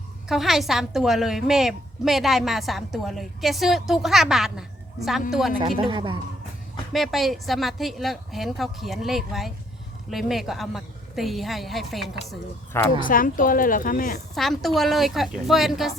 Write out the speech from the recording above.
เขาให้สามตัวเลย แม่ได้มาสามตัวเลย แกซื้อทุก5 บาทนะสามตัวนะ สาม คิดดู ตัว5 บาท แม่ไปสมาธิแล้วเห็นเขาเขียนเลขไว้ เลยแม่ก็เอามาตีให้แฟนเขาซื้อ ครับ ถูกสามตัวเลยเหรอคะแม่ สามตัวเลยค่ะแฟนก็